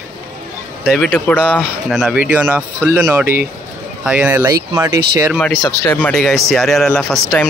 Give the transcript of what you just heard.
ದಯವಿಟ್ಟು ಕೂಡ ನನ್ನ ವೀಡಿಯೋನ ಫುಲ್ಲು ನೋಡಿ, ಹಾಗೆಯೇ ಲೈಕ್ ಮಾಡಿ, ಶೇರ್ ಮಾಡಿ, ಸಬ್ಸ್ಕ್ರೈಬ್ ಮಾಡಿ ಗೈಸ್. ಯಾರ್ಯಾರೆಲ್ಲ first time.